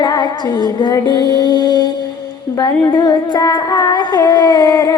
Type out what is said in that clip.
घडी, बंधूचा आहेर.